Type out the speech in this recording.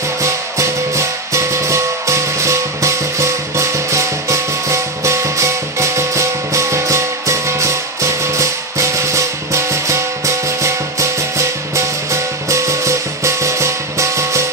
(no speech)